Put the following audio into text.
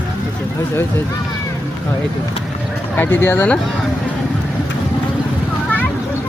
হয়েছে হয়েছে হয়েছে, হ্যাঁ, এই তো কাটিয়ে দেওয়া যায় না।